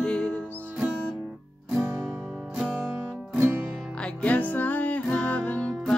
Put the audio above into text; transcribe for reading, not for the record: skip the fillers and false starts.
Is. I guess I haven't.